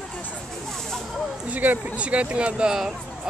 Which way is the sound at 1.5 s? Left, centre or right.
Right.